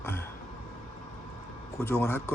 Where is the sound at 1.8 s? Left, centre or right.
Centre.